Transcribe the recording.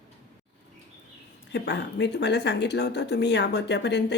हे पहा, मी तुम्हाला सांगितलं होतं तुम्ही या मोत्यापर्यंत.